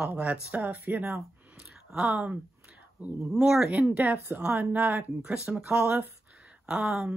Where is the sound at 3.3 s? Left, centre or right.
Centre.